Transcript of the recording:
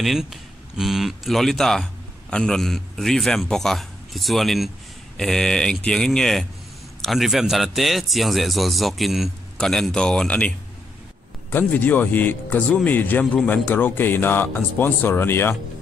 In Lolita an rawn revamp bawk a, tichuanin engtiangin nge an revamp dan te chiang zeh zawl zawkin kan en dawn a ni. Kan video hi Kazumi Jam Room and Karaoke ina an sponsor a ni a.